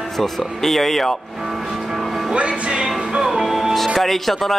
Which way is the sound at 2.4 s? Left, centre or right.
Right.